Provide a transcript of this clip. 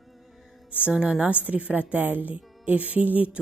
Sono nostri fratelli e figli.